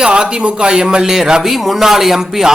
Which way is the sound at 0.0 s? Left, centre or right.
Right.